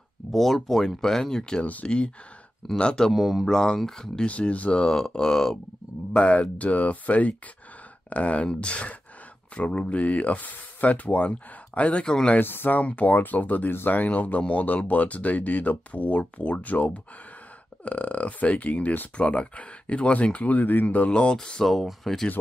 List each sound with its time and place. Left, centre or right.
0.3 s speech: centre
1.6 s speech: left
2.8 s speech: left
3.1 s speech: centre
3.4 s speech: centre
4.3 s speech: left
5.1 s speech: centre
6.1 s speech: left
12.0 s speech: left
12.4 s speech: left
12.7 s speech: left
21.1 s speech: left
21.6 s speech: centre